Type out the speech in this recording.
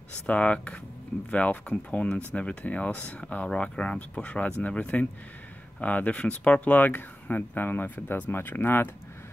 Stock valve components and everything else, rocker arms, push rods and everything. Different spark plug. I don't know if it does much or not.